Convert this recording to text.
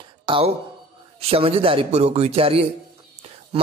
આવો સમજદારીપૂર્વક વિચારીએ.